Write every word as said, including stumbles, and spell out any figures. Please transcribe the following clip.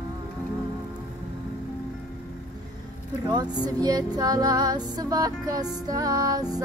Procvjetala svaka staza.